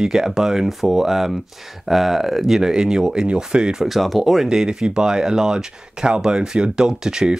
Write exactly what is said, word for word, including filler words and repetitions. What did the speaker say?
You get a bone for, um, uh, you know, in your in your food, for example, or indeed if you buy a large cow bone for your dog to chew.